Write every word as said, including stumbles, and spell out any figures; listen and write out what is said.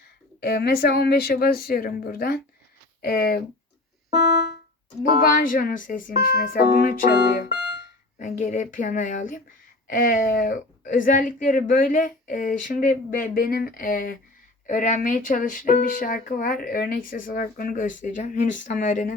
E, mesela on beşe basıyorum buradan. E, bu banjonun sesiymiş mesela, bunu çalıyor. Ben geri piyanoyu alayım. E, özellikleri böyle. E, şimdi be, benim e, öğrenmeye çalıştığım bir şarkı var. Örnek ses olarak bunu göstereceğim. Henüz tam öğrenemedim.